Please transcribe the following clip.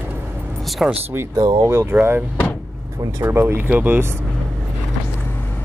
This car's sweet though, all-wheel drive, twin turbo EcoBoost.